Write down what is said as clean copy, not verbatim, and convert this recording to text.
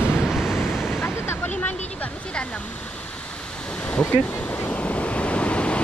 Lepas tu tak boleh mandi juga, mesti dalam. Okey.